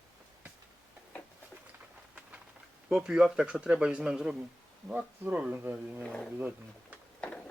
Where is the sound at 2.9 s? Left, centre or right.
Centre.